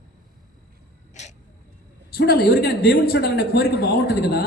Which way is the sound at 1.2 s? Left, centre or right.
Left.